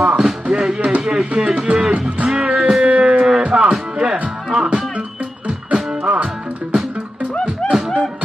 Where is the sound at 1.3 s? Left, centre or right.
Right.